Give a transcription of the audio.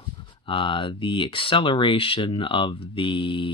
The acceleration of the